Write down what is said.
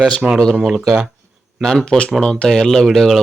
Press ಮಾಡೋದ್ರ ಮೂಲಕ ನಾನು ಪೋಸ್ಟ್ ಮಾಡುವಂಥ ಎಲ್ಲ ವಿಡಿಯೋಗಳ.